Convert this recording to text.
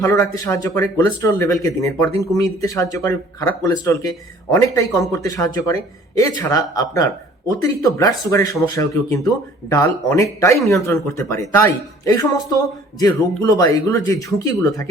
ভালো রাখতে সাহায্য করে, কোলেস্টেরল লেভেলকে দিনের পর দিন কমিয়ে দিতে সাহায্য করে, খারাপ কোলেস্টেরলকে অনেকটাই কম করতে সাহায্য করে। এছাড়া আপনার অতিরিক্ত ব্লাড সুগারের সমস্যাকেও কিন্তু ডাল অনেকটাই নিয়ন্ত্রণ করতে পারে। তাই এই সমস্ত যে রোগগুলো বা এগুলোর যে ঝুঁকিগুলো থাকে।